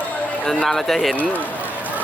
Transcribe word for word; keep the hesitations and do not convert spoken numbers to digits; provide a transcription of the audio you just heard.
นานๆเราจะเห็น